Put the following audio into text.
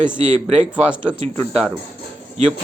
వేసి బ్రేక్ఫాస్ట్ తింటుంటారు.